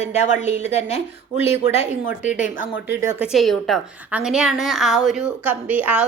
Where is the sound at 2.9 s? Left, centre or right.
Centre.